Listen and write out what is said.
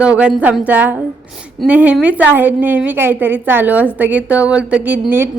दोघांचा आमचा नेहमीच आहे, नेहमी काहीतरी चालू असतं की तो बोलतो की नीट.